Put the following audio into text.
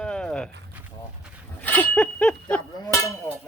อ จับแล้วไม่ต้องออก